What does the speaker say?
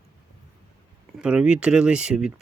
Провітрились.